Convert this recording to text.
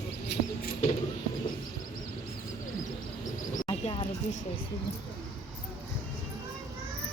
আগে আরো বেশি ছিল।